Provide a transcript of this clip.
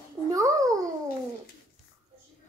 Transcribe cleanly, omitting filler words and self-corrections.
No.